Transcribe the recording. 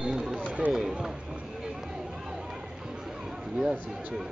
Mientras esté actividad, sí, chévere.